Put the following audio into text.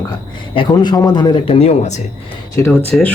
এখন সমাধানের একটা নিয়ম আছে, সেটা হচ্ছে।